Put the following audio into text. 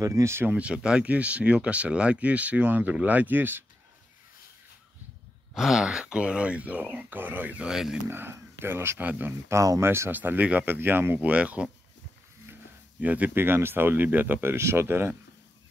Κυβερνήσει ο Μητσοτάκης ή ο Κασελάκης ή ο Ανδρουλάκης. Αχ, κορόιδο, κορόιδο Έλληνα. Τέλος πάντων, πάω μέσα στα λίγα παιδιά μου που έχω, γιατί πήγανε στα Ολύμπια τα περισσότερα.